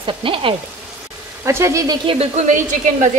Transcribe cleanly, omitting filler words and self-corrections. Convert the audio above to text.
अपने ऐड। अच्छा जी, देखिए बिल्कुल मेरी चिकन मज़े।